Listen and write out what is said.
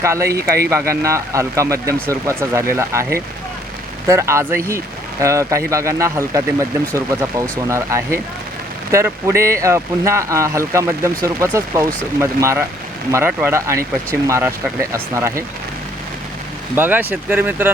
कालही काही भागांना हलका मध्यम स्वरूपाचा झालेला आहे, तर आजही काही भागांना हलका ते मध्यम स्वरूपाचा पाऊस होणार आहे. तर पुढे पुन्हा हलका मध्यम स्वरूपाचाच पाऊस मराठवाडा आणि पश्चिम महाराष्ट्राकडे असणार आहे. बघा शेतकरी मित्रांनो.